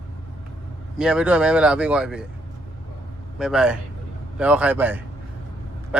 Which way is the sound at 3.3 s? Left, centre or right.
Centre.